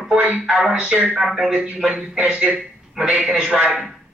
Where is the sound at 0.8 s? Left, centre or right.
Right.